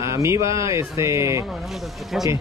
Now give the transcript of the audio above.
Amiba, ¿Qué?